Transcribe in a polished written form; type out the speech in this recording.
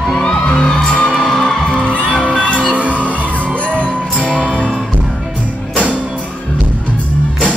In my life, yeah.